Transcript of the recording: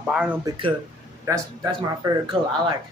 Buy them because that's my favorite color. I like.